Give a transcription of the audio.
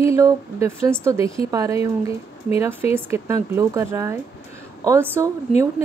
लोग डिफरेंस तो देख ही पा रहे होंगे, मेरा फेस कितना ग्लो कर रहा है। Also Newt.